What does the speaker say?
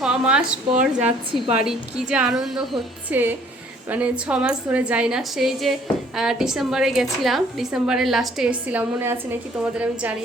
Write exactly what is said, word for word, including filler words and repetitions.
ছ মাস পর যাচ্ছি বাড়ি, কি যে আনন্দ হচ্ছে। মানে ছ মাস ধরে যাই না, সেই যে ডিসেম্বরে গেছিলাম, ডিসেম্বরের লাস্টে এসেছিলাম, মনে আছে নাকি তোমাদের আমি জানি।